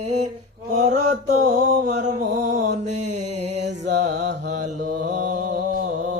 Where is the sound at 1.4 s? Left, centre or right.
Right.